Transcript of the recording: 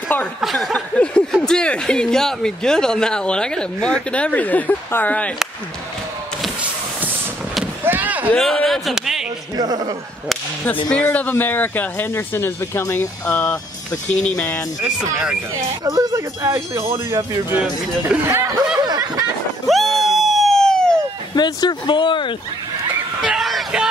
Partner. Dude, he got me good on that one. I got a mark and everything. All right. Yeah, that's a make. Let's go. The spirit of America, Henderson is becoming a bikini man. This is America. It looks like it's actually holding up your boobs. Woo! Mr. Fourth. America!